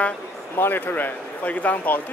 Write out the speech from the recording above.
Monitoring. For example,